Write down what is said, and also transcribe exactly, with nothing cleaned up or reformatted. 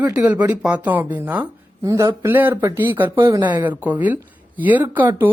கல்வெட்டுகள் படி பார்த்தோம் அப்படின்னா இந்த பிள்ளையார்பட்டி கற்பக விநாயகர் கோவில் எருக்காட்டூர்.